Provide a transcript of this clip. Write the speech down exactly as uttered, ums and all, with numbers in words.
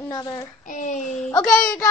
Another. A. Okay, you guys.